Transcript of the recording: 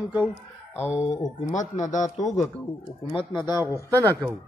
کوو او حکومت نه دا توګه کوو، حکومت نه دا غوښتنه کوو.